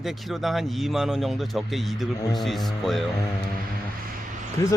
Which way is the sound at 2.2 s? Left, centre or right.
Centre.